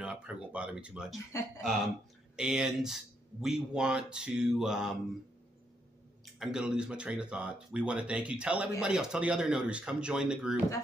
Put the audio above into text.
It probably won't bother me too much. And we want to, I'm going to lose my train of thought. We want to thank you. Tell everybody else, tell the other notaries, come join the group.